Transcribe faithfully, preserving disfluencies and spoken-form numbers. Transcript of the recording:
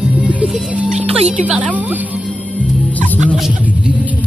Je croyais que tu parlais à moi. Ce soir, cher public,